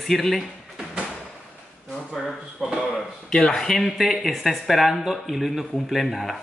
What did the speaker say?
Decirle Te voy a tragar tus palabras. Que la gente está esperando y Luis no cumple nada.